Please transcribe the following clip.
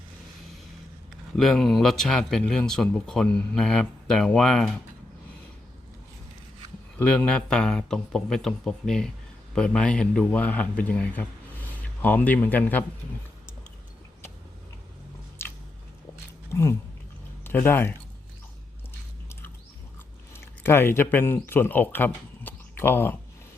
เรื่องรสชาติเป็นเรื่องส่วนบุคคลนะครับ แต่ว่า เรื่องหน้าตาตรงปกไม่ตรงปกนี่ เปิดมาให้เห็นดูว่าอาหารเป็นยังไงครับ หอมดีเหมือนกันครับใช้ได้ ไก่จะเป็นส่วนอกครับ ก็